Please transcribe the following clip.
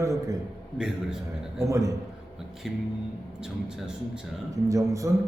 교회. 네, 그렇습니다. 어머니. 김정자 순자. 김정순.